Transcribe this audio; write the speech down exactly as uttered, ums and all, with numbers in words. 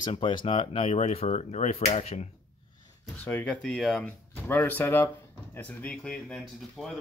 In place. Now, now you're ready for ready for action. So you've got the um, rudder set up, it's in the V-cleat, and then to deploy the